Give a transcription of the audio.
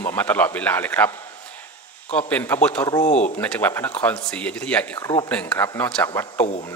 ออกมาตลอดเวลาเลยครับ ก็เป็นพระพุทธรูปในจังหวัดพระนครศรีอยุธยาอีกรูปหนึ่งครับ นอกจากวัดตูม